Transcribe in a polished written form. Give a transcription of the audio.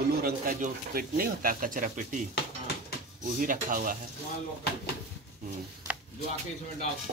Blue रंग का जो पेट नहीं होता कचरा पेटी, वो भी रखा हुआ है। जो आके इसमें डाल।